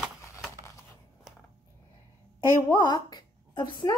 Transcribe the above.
A Walk of Snow.